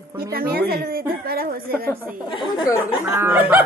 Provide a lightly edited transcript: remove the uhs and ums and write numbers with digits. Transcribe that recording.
Y también saluditos para José García. Ah,